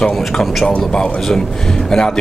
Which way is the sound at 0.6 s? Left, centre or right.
Left.